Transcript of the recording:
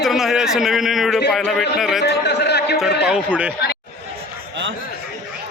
मित्रांनो, हे असे नवीन नवीन व्हिडिओ पाहायला भेटणार आहेत, तर पाहू पुढे.